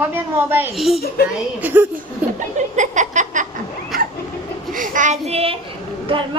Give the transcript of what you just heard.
બેન મોબાઈલ. આજે ઘરમાં.